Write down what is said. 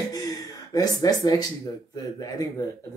That's actually the I think the